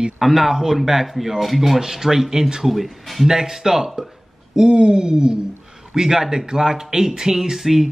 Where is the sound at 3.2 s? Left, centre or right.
Centre.